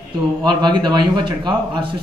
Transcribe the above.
तो और बाकी दवाइयों का छिड़काव आज से।